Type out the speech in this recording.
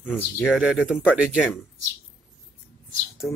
Dia ada tempat dia jam. Tu.